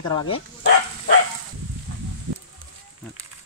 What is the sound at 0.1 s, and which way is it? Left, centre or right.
Speech, centre.